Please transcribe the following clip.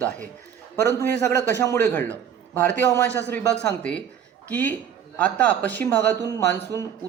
आहे. परंतु हे सगळं कशामुळे घडलं? भारतीय हवामानशास्त्र विभाग सांगते की आता पश्चिम भागातून मान्सून.